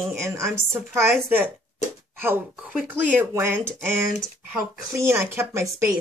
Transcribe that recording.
And I'm surprised that how quickly it went and how clean I kept my space.